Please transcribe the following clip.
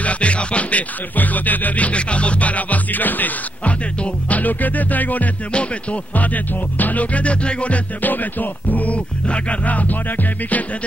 Quédate aparte, el fuego te derrite, estamos para vacilarte. Atento a lo que te traigo en este momento, atento a lo que te traigo en este momento. Raca, ra, para que mi gente te